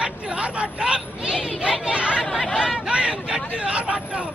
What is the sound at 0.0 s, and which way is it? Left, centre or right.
Hubbub, right.